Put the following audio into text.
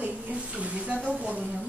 Судді задоволенням.